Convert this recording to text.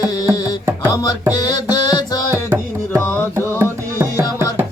আমার কেঁদে যায় দিন রজনী, আমার।